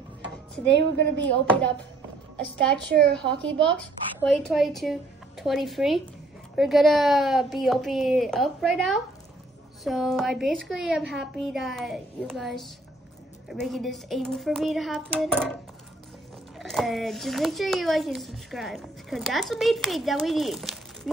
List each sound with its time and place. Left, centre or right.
0.2 s speech: right
1.2 s a child's voice: centre
3.2 s a child's voice: centre
16.5 s a child's voice: centre